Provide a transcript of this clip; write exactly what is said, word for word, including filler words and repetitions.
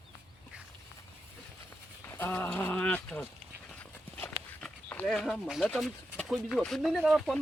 આ તો એટલે હા, મને તમે કોઈ બીજું હતું જ નહીં ને તમારા ફોન.